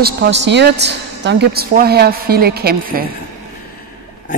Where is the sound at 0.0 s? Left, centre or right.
Right.